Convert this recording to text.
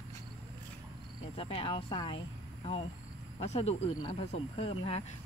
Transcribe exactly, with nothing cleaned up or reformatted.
เดี๋ยวจะไปเอาทรายเอาวัสดุอื่นมาผสมเพิ่มนะคะ